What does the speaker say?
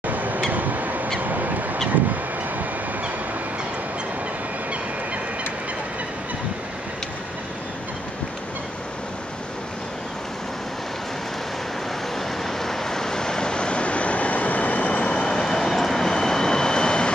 (no speech)